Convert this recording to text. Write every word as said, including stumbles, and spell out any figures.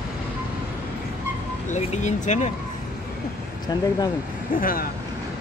लकड़ी छन। छन देखता। हाँ।